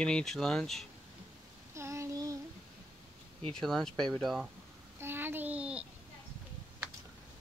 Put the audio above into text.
You gonna eat your lunch? Daddy. Eat your lunch, baby doll. Daddy.